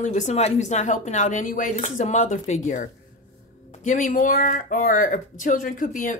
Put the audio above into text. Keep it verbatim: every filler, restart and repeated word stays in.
With somebody who's not helping out anyway. This is a mother figure. Give me more, or children could be